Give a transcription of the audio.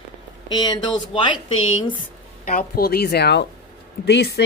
And those white things, I'll pull these out. These